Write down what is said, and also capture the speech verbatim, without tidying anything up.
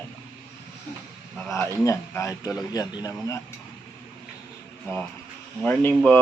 Nakain yan. Kahit tulog yan. Tingnan mo nga. Oh. Morning, boy.